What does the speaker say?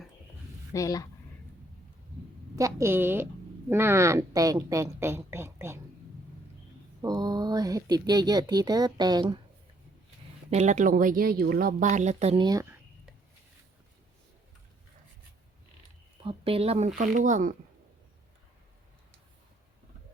ไหนล่ะ จ๊ะเอ๋ น่าน แตง แตง แตง แตง แตง โอ้ย ให้ติดเยอะๆ ทีเถอะแตง แม่รัฐลงไว้เยอะอยู่รอบบ้านแล้วตอนเนี้ย พอเป็นแล้วมันก็ร่วง